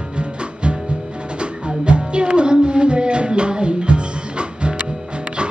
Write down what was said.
I let you run the red lights.